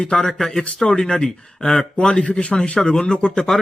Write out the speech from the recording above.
তার একটা extraordinary qualification হিসাবে গণ্য করতে পারেন?